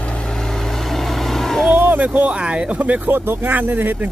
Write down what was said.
โอ้ แมคโครอาย โอ้ แมคโครตกงานนี่ เฮ็ดจั่ง